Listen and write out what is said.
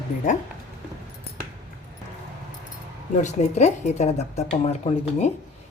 ಬೇಡ. ನೋಡಿ ಸ್ನೇಹಿತರೆ, ಈ ಥರ ದಪ್ಪ ದಪ್ಪ ಮಾಡ್ಕೊಂಡಿದ್ದೀನಿ.